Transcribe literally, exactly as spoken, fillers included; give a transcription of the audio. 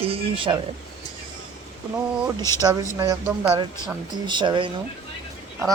হিসাবে কোনো ডিস্টার্বেন্স নাই, একদম ডাইরেক্ট শান্তি হিসাবে ইনো।